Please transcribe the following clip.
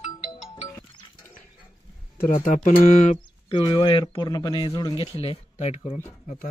तर आता आपण पिवळी वायर पूर्णपणे जोडून घेतलेली आहे टाईट करून. आता.